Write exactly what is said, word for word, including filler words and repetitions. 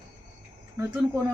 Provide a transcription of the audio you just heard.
নতুন কোনো।